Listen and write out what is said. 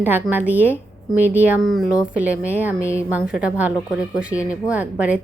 ঢাকনা দিয়ে মিডিয়াম লো ফ্লেমে আমি মাংসটা ভালো করে কষিয়ে নেব। একবারে।